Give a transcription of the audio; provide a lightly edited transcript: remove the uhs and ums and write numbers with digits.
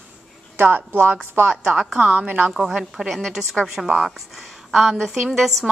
.blogspot.com, and I'll go ahead and put it in the description box. The theme this